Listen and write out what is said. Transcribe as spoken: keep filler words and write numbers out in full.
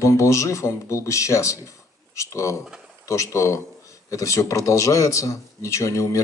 Он был жив, он был бы счастлив, что то, что это все продолжается, ничего не умирает.